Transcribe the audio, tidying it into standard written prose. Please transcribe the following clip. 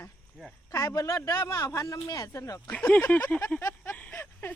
ขายบนรถเด้อมาเอาพันน้ำแม่สนุก